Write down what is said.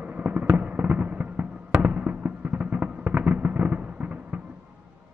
(no speech)